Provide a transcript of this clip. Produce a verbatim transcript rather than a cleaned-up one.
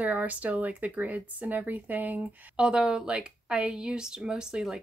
There are still like the grids and everything, although like I used mostly like